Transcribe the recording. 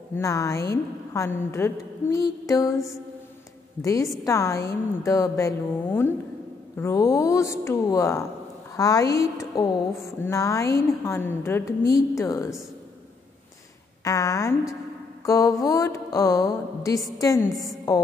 900 meters. This time the balloon rose to a height of 900 meters and covered a distance.